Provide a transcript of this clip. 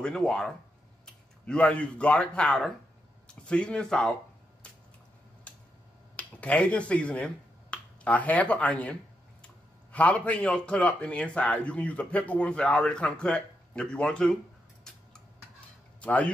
In the water. You gotta use garlic powder, seasoning salt, Cajun seasoning, a half an onion, jalapenos cut up in the inside. You can use the pickle ones that already come cut if you want to. I